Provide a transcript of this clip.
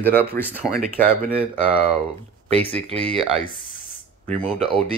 Ended up restoring the cabinet. Basically, I removed the OD.